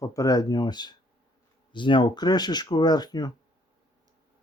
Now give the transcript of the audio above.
Попередньо ось зняв кришечку верхню.